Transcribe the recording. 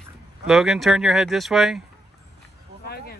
Logan, turn your head this way. Logan.